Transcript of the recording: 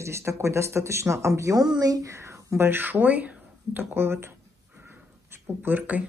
Здесь такой достаточно объемный, большой, вот такой вот с пупыркой.